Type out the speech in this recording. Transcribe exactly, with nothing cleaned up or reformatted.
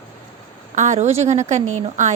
ఆ రోజు గనక నేను ఆ.